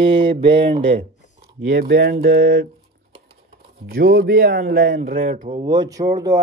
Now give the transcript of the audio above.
ये बैंड है, ये बैंड जो भी ऑनलाइन रेट हो वो छोड़ दो।